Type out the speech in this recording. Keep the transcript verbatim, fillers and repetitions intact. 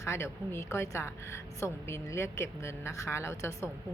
ค่ะเดี๋ยวพรุ่งนี้ก้อยจะส่งบิลเรียกเก็บเงินนะคะเราจะส่งพรุ่ง